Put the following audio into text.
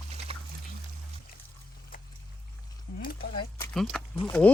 อืมก็เลย โอ้